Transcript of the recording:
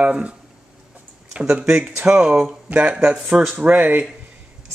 big toe, that first ray.